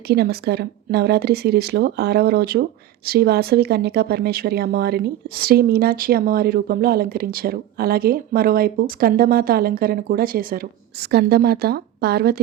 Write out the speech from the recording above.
నమస్కారం. నవరాత్రి సిరీస్లో 6వ రోజు శ్రీ వాసవి కన్యకా పరమేశ్వరి అమ్మవారిని శ్రీ మీనాక్షి అమ్మవారి రూపంలో అలంకరించారు. అలాగే మరోవైపు స్కందమాత అలంకరణ కూడా చేశారు. స్కందమాత పార్వతి.